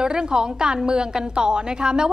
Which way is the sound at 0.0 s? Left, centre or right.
Centre.